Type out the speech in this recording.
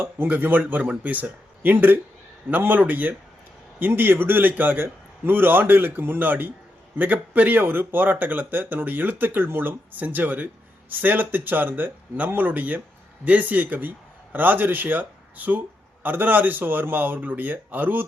உங்க விமல் வர்மன் பேசுறேன். இன்று நம்மளுடைய இந்திய விடுதலைக்காக 100 ஆண்டுகளுக்கு முன்னாடி மிகப்பெரிய ஒரு போராட்ட களத்தை தன்னுடைய எழுத்துக்கள் மூலம் செஞ்சவர் சேலத்தை சார்ந்த நம்மளுடைய தேசிய கவி ராஜரிஷியார் சு அர்த்தநாரீஸ்வர வர்மா அவர்களுடைய 60.